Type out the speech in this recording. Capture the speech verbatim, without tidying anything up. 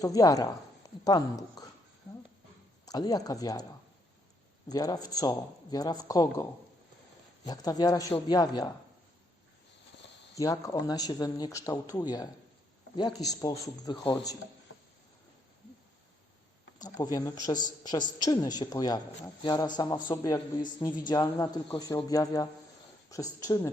To wiara, Pan Bóg. Ale jaka wiara? Wiara w co? Wiara w kogo? Jak ta wiara się objawia? Jak ona się we mnie kształtuje? W jaki sposób wychodzi? A powiemy, przez, przez czyny się pojawia. Tak? Wiara sama w sobie jakby jest niewidzialna, tylko się objawia przez czyny.